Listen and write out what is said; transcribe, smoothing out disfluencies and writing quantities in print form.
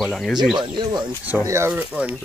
Along, you see it? Yeah, man, yeah, man. So, yeah, work, man.